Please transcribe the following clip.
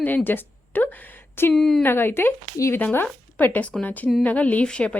నేను జస్ట్ చిన్నగా అయితే ఈ విధంగా పెట్టేసుకున్నాను, చిన్నగా లీఫ్ షేప్.